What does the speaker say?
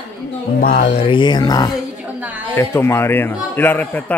Madrina. Es tu madrina. ¿Y la respetás?